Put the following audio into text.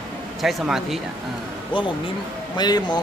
ใช้สมาธิอ่ะ ว่าผมนี่ไม่ได้มอง